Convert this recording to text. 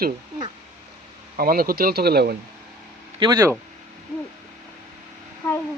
না। আমাদের ঘুরতে গেলে তোকে লাগবে কি বুঝো?